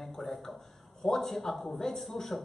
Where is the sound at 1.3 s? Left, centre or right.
Centre.